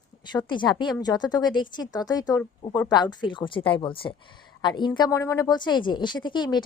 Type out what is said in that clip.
সত্যি ঝাঁপি, আমি যত তোকে দেখছি ততই তোর উপর প্রাউড ফিল করছি, তাই বলছে। আর ইনকা মনে মনে বলছে, এই যে এসে থেকেই মেয়েটা।